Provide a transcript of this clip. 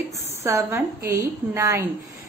6, 7, 8, 9.